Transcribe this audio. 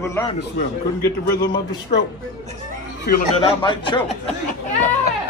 Learn to swim. Couldn't get the rhythm of the stroke. Feeling that I might choke.